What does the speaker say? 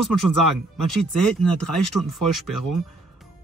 Muss man schon sagen, man steht selten in einer 3 Stunden Vollsperrung.